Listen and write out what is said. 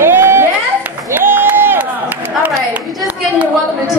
Yes? Yes! All right, if you're just getting here, welcome to